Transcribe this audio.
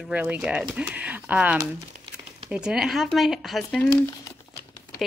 Really good. They didn't have my husband's